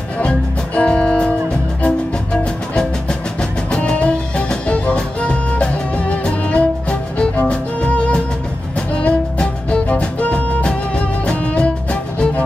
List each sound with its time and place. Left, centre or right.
0.2 s music: left